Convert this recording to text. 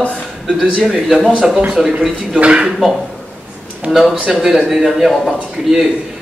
Le deuxième, évidemment, ça porte sur les politiques de recrutement. On a observé l'année dernière en particulier